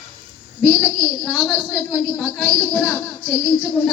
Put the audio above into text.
వీళ్ళకి రావాల్సినటువంటి బకాయిలు కూడా చెల్లించకుండా.